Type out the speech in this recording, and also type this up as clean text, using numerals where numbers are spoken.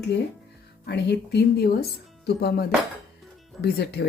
आहे आणि हे 3 दिवस तुपामध्ये भिजत ठेवायचे.